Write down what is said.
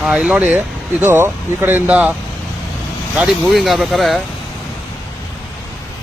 ಇಲ್ಲಿ ನೋಡಿ, ಇದು ಈ ಕಡೆಯಿಂದ ಗಾಡಿ ಮೂವಿಂಗ್ ಆಗ್ಬೇಕಾದ್ರೆ.